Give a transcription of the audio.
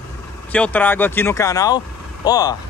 que eu trago aqui no canal. Ó,